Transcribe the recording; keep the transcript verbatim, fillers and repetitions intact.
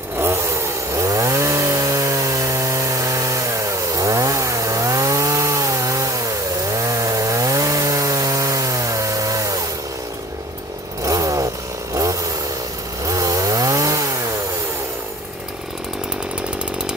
(no speech)